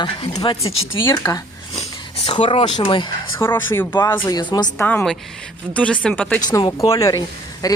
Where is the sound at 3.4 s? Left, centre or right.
Left.